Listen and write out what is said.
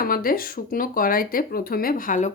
আমাদের শুকনো কড়াইতে প্রথমে ভালো